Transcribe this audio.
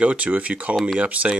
Go to if you call me up saying